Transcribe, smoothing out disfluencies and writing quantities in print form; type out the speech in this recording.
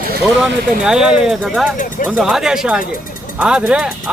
ಗೌರವಾನ್ವಿತ ನ್ಯಾಯಾಲಯದ ಒಂದು ಆದೇಶ ಆಗಿ. ಆದರೆ.